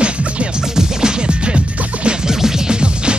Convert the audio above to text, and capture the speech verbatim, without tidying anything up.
Can't, can't, can't, can't, can't come.